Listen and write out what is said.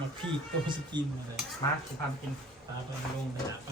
หมากพริกโตสิกินมาเลย มา สิพาไปกิน ปลาไปลงไปหา